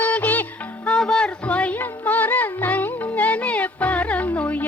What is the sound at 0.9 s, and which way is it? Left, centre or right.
Music, centre.